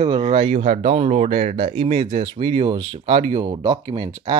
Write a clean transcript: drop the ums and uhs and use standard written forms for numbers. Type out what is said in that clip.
You have downloaded images, videos, audio, documents,